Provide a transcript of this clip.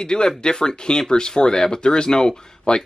Do have different campers for that, but there is no like